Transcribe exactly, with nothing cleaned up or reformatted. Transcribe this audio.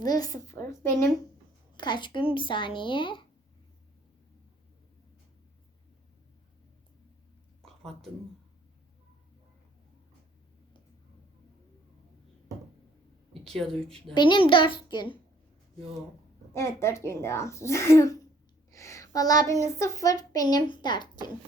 Sıfır. Benim kaç gün, bir saniye. Kapattın mı? İki ya da üç de. Benim dört gün. Yok. Evet, dört gün devamsız. Vallahi abimin sıfır, benim dört gün.